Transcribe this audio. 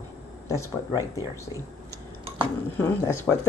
That's what right there, see? That's what.